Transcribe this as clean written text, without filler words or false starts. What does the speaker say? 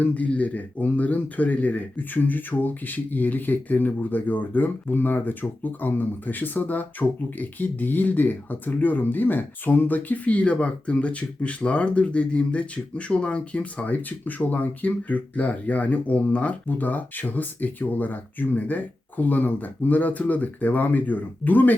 Dilleri, onların töreleri. Üçüncü çoğul kişi iyelik eklerini burada gördüm. Bunlar da çokluk anlamı taşısa da çokluk eki değildi. Hatırlıyorum değil mi? Sondaki fiile baktığımda çıkmışlardır dediğimde çıkmış olan kim? Sahip çıkmış olan kim? Türkler, yani onlar. Bu da şahıs eki olarak cümlede kullanıldı. Bunları hatırladık. Devam ediyorum. Durum.